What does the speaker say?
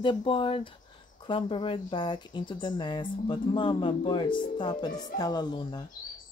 The bird clambered back into the nest, but Mama Bird stopped Stellaluna.